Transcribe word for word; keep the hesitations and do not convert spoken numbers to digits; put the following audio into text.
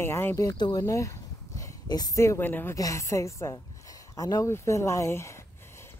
I ain't been through enough. It's still whenever God says so. I know we feel like